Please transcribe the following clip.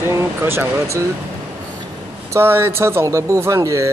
可想而知。在车种的部分也。